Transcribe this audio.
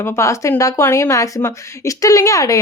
അപ്പോൾ pasta ഉണ്ടാക്കുവാണെങ്കിൽ maximum ഇഷ്ടമില്ലെങ്കിൽ add.